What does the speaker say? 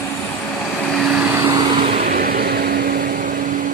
(no speech)